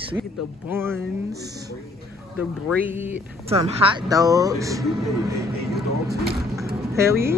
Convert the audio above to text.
We get the buns, the bread, some hot dogs. Hell yeah.